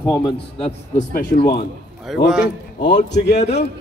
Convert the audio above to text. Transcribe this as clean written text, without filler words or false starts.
Performance, that's the special one. Okay, all together.